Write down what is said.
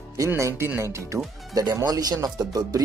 In 1992, the demolition of the Babri